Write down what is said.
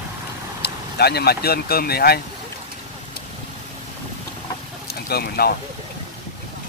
Đó, nhưng mà chưa ăn cơm thì hay. Ăn cơm mình no.